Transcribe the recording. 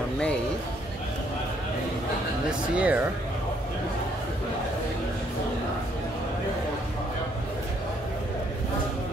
May this year.